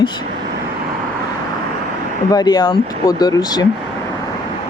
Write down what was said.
Варіант подорожі.